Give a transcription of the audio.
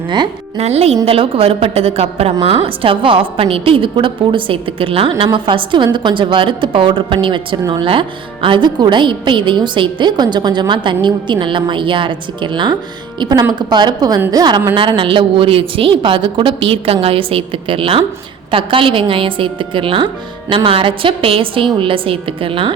நல்லா இந்த அளவுக்கு வறுப்பட்டதுக்கு அப்புறமா ஸ்டவ்வை ஆஃப் பண்ணிவிட்டு இது கூட பூடு சேர்த்துக்கிடலாம். நம்ம ஃபஸ்ட்டு வந்து கொஞ்சம் வறுத்து பவுட்ரு பண்ணி வச்சுருந்தோம்ல, அது கூட இப்போ இதையும் சேர்த்து கொஞ்சம் கொஞ்சமாக தண்ணி ஊற்றி நல்லா மையாக அரைச்சிக்கிடலாம். இப்போ நமக்கு பருப்பு வந்து அரை மணி நேரம் நல்லா ஊறிடுச்சு. இப்போ அது கூட பீர்க்கங்காயும் சேர்த்துக்கிடலாம், தக்காளி வெங்காயம் சேர்த்துக்கிடலாம், நம்ம அரைச்ச பேஸ்ட்டையும் உள்ளே சேர்த்துக்கலாம்.